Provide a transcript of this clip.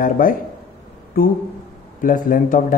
R by 2 plus length of